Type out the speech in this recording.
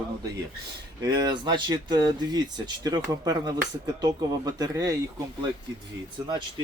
Воно дає. Значить, дивіться, 4 амперна високотокова батарея, їх в комплекті дві. Ціна.